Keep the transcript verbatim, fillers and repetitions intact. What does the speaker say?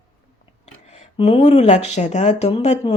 ಮೂರು ಲಕ್ಷದ ತೊಂಬತ್ತ್ಮೂರು.